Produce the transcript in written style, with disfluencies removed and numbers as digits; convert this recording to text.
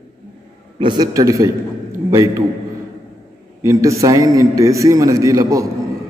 Plus 35 by 2 into sine into C minus டியில். அப்போ.